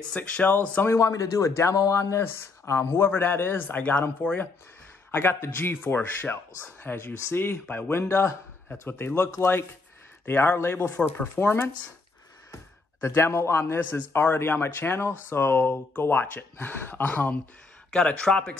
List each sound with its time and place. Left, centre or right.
0.1 s speech: left
0.8 s speech: left
2.2 s speech: left
4.2 s speech: left
5.1 s speech: left
8.8 s speech: left
9.4 s speech: left
10.2 s speech: left
13.0 s speech: left
13.7 s speech: left
14.1 s speech: left
16.0 s speech: left
17.9 s speech: centre